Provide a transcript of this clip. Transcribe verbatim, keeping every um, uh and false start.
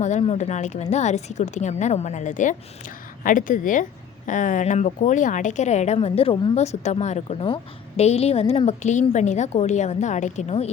முதல் மூன்று நாளைக்கு வந்து அரிசி கொடுத்தீங்க அப்படின்னா ரொம்ப நல்லது. அடுத்தது நம்ம கோழி அடைக்கிற இடம் வந்து ரொம்ப சுத்தமாக இருக்கணும். டெய்லி வந்து நம்ம க்ளீன் பண்ணி தான் கோழியை வந்து அடைக்கணும்.